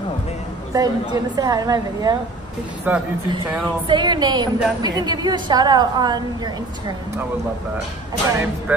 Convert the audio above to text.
Ben, do you want to say hi to my video? What's up, YouTube channel? Say your name. We can give you a shout out on your Instagram. I would love that. Okay. My name's Ben.